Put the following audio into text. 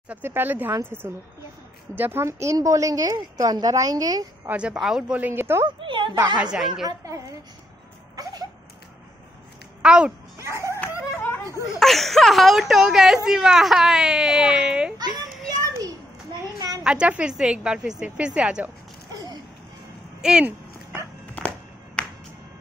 सबसे पहले ध्यान से सुनो, जब हम इन बोलेंगे तो अंदर आएंगे और जब आउट बोलेंगे तो बाहर जाएंगे। आउट। आउट हो गए शिवाय। अच्छा फिर से एक बार, फिर से आ जाओ। इन।